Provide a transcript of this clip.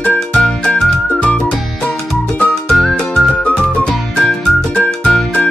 (no speech)